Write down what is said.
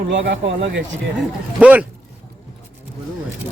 Vlog આખો અલગ છે. બોલ.